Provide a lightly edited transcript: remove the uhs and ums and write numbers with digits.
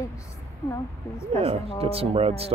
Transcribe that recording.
Just, you know, just press and hold get some red stuff.